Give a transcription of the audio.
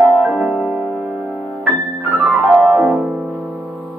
(no speech)